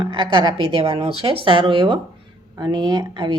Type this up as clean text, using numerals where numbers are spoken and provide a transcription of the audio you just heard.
આકાર આપી દેવાનો છે સારો એવો. અને આવી.